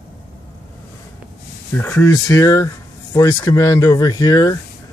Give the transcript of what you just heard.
Your cruise here, voice command over here.